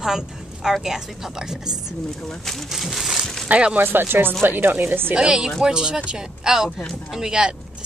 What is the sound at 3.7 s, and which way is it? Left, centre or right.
Speech, right.